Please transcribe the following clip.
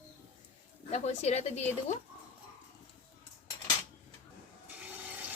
দেখো শিরাতে দিয়ে দেবো।